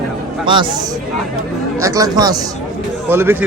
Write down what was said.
5, 1 লাখ 5 হলে বিক্রি।